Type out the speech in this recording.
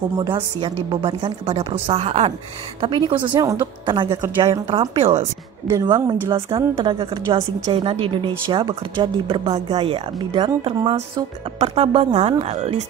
Akomodasi yang dibebankan kepada perusahaan. Tapi ini khususnya untuk tenaga kerja yang terampil. Dan Wang menjelaskan tenaga kerja asing China di Indonesia bekerja di berbagai bidang termasuk pertambangan,